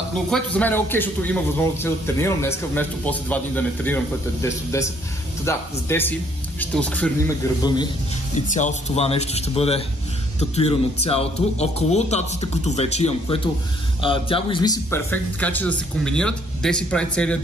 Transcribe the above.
Но което за мен е окей, защото има възможност да тренирам днеска, вместо после 2 дни да не тренирам, което е 10 от 10. Та да, с Деси ще оскверниме гърба ми и цялото това нещо ще бъде татуирано цялото около татусите, които вече имам, което тя го измисли перфектно, така че да се комбинират. Деси прави целия.